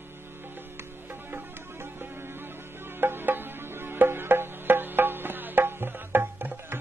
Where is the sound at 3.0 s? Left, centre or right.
Right.